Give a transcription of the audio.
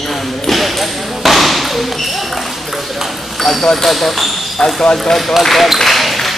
Alto, alto, alto. Alto, alto, alto, alto, alto.